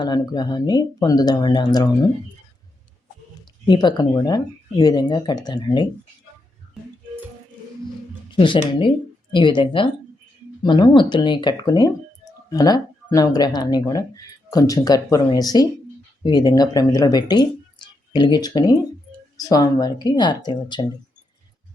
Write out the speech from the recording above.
అనుగ్రహాన్ని పొందుదామండి అందరూ. ఈ పక్కన కూడా ఈ విధంగా కడతానండి. చూసారండి, ఈ విధంగా మనం ఒత్తుల్ని కట్టుకుని అలా నవగ్రహాన్ని కూడా కొంచెం కర్పూరం వేసి ఈ విధంగా ప్రమిదలో పెట్టి వెలిగించుకుని స్వామివారికి హారతి ఇవ్వచ్చండి.